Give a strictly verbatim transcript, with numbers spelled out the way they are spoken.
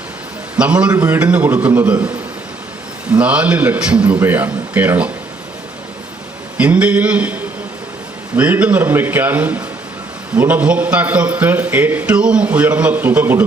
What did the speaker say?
നമ്മളൊരു വീടിന് കൊടുക്കുന്നത് നാല് ലക്ഷം രൂപയാണ് കേരളം. ഇന്ത്യയിൽ വീട് നിർമ്മിക്കാൻ ഗുണഭോക്താക്കൾക്ക് ഏറ്റവും ഉയർന്ന തുക കൊടുക്കുന്ന.